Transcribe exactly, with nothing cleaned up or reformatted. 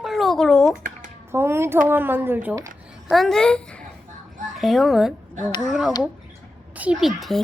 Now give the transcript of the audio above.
블록으로 덩이덩이 만들죠. 그런데 대형은 요걸 하고 티비.